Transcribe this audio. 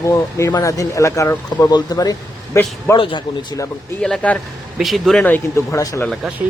নির্মাণাধীন এলাকার খবর বলতে পারি, বেশ বড় ঝাঁকুনি ছিল। এবং এই এলাকার বেশি দূরে নয় কিন্তু ঘোড়াশাল এলাকা, সেই